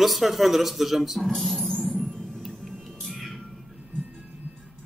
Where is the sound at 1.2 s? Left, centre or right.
Centre.